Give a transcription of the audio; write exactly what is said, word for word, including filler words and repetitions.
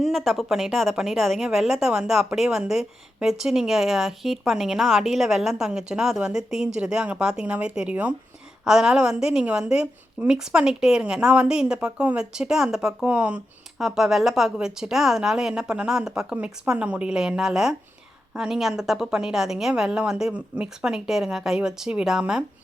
சின்ன தப்பு பண்ணிவிட்டு அதை பண்ணிடாதீங்க. வெல்லத்தை வந்து அப்படியே வந்து வச்சு நீங்கள் ஹீட் பண்ணிங்கன்னா அடியில் வெல்லம் தங்குச்சுன்னா அது வந்து தீஞ்சிருது. அங்கே பார்த்தீங்கன்னாவே தெரியும். அதனால் வந்து நீங்கள் வந்து மிக்ஸ் பண்ணிக்கிட்டே இருங்க. நான் வந்து இந்த பக்கம் வச்சுட்டு அந்த பக்கம் அப்போ வெள்ளைப்பாகு வச்சுட்டேன். அதனால் என்ன பண்ணேன்னா அந்த பக்கம் மிக்ஸ் பண்ண முடியல என்னால். நீங்கள் அந்த தப்பு பண்ணிடாதீங்க. வெல்லம் வந்து மிக்ஸ் பண்ணிக்கிட்டே இருங்க, கை வச்சு விடாமல்.